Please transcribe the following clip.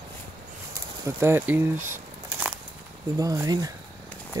But that is the vine.